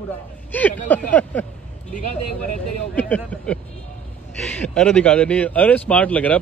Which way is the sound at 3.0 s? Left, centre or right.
Centre.